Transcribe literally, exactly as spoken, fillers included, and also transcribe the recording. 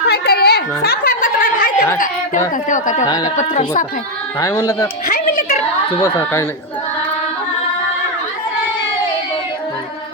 हाय काय हे? साफ आहे पत्रा, हाय तेव्हा का? तेव्हा का, तेव्हा का, तेव्हा का, पत्र साफ आहे. नाही म्हणलं तर. हाय म्हणले तर. तू बसा, काय नाही.